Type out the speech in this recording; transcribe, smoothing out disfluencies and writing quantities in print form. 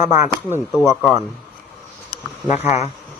บาลสักหนึ่งตัวก่อน นะคะ